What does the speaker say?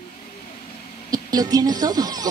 Lo tiene todo.